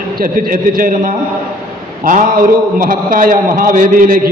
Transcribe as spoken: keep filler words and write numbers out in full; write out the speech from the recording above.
എത്തി എത്തിച്ചേരുന്ന ആ ഒരു മഹത്തായ മഹാവേദിയിലേക്ക്.